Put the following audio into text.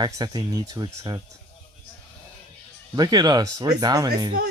Facts that they need to accept. Look at us. We're dominating.